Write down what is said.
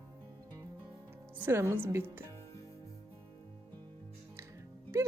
Sıramız bitti. Bir